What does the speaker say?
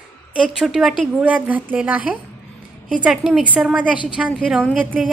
एक छोटी वाटी गूळ यात घातलेला आहे. ही चटणी मिक्सरमध्ये अशी छान फिरवून घेतलेली.